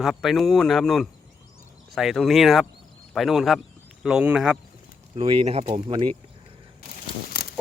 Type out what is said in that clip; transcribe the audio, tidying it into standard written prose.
ครับไปนู่นนะครับนู่น ใส่ตรงนี้นะครับ ไปนู่นครับ ลงนะครับ ลุยนะครับผมวันนี้